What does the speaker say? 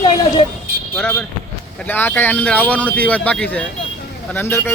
બરાબર. એટલે આ કાંઈ આની અંદર આવવાનું નથી, એ વાત બાકી છે. અને અંદર કઈ.